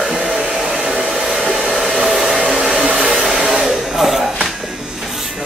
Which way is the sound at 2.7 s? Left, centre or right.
Centre.